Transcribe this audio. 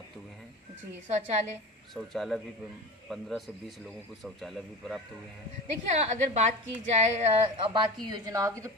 हुए हैं। जी, शौचालय? शौचालय भी 15 से 20 लोगों को शौचालय भी प्राप्त हुए हैं। देखिए, अगर बात की जाए बाकी योजनाओं की तो।